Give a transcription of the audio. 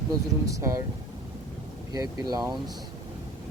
Nazrul sir VIP lounge.